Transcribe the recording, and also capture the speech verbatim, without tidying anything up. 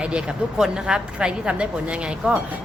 ไอเดียกับทุกคนนะครับ ใครที่ทำได้ผลยังไงก็